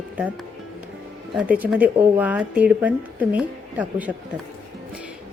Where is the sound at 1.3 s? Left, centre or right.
Centre.